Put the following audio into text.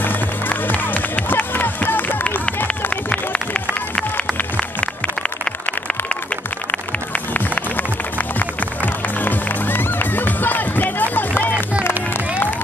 Facciamo un applauso a Vincenzo che si è emozionato. Più forte, non lo sento.